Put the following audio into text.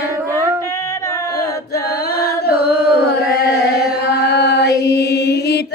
राजा धोरै आई।